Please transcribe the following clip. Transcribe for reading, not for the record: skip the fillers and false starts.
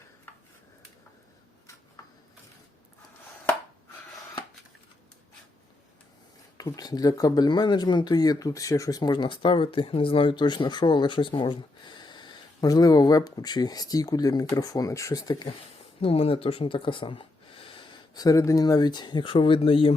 Тут для кабель менеджменту є, тут ще щось можна ставити. Не знаю точно що, але щось можна. Можливо, вебку чи стійку для мікрофона, чи щось таке. Ну, у мене точно така сама. Всередині навіть, якщо видно, є.